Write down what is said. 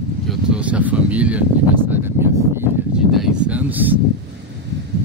Eu trouxe a família, aniversário da minha filha de 10 anos.